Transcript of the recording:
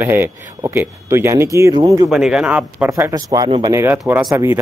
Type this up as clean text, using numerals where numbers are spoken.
रहे। ओके, तो यानी कि रूम जो बनेगा ना आप परफेक्ट स्क्वायर में बनेगा, थोड़ा सा भी इधर।